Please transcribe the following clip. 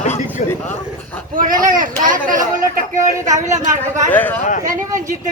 पोराला घातला, त्याला बोललो टक्केवारी 10वीला मार्क, त्याने पण जिद्द.